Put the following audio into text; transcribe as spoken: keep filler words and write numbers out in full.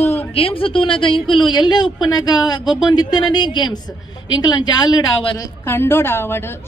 Games ತೂನಾಗ ಇಂಕುಲು ಎಲ್ಲೇ ಉಪ್ಪುನಾಗ ಗೊಬ್ಬೊಂದಿತ್ತನೇ games. ಇಂಕುಲ ಜಾಲುಡ್ our, ಕಂಡೋಡ್ ಆವಡ್.